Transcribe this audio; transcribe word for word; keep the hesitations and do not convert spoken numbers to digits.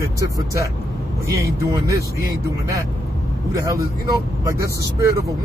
Tit for tat. Well, he ain't doing this, he ain't doing that. Who the hell is, you know, like that's the spirit of a